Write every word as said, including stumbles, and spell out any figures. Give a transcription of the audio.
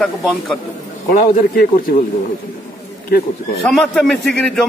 ତାକୁ ବନ୍ଦ କରିଦେବୁ। କଳାବଜାରୀ କିଏ କରୁଛି ବୋଲି ଭାବୁଛନ୍ତି? କିଏ କରୁଛି? ସମସ୍ତେ ମିଶିକିରି।